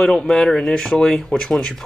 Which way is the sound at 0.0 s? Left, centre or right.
Centre.